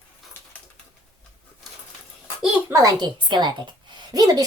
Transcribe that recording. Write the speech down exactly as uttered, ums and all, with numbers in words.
І маленький скелетик. Він обійшовся.